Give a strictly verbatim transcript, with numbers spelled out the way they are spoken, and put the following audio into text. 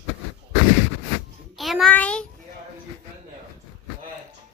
Am I? Yeah, I'm your friend now. Bye.